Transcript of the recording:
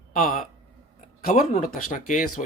ಆ ಕವರ್ ನೋಡಿದ ತಕ್ಷಣ KSY.